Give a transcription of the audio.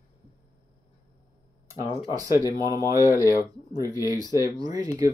I said in one of my earlier reviews, they're really good